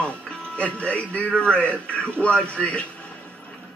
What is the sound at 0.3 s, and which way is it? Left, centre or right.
Speech, left.